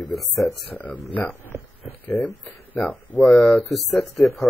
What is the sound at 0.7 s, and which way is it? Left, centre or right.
Speech, left.